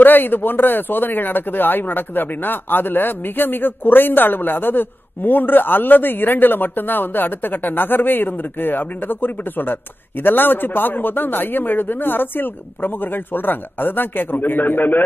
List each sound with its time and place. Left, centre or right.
0.0 s speech: left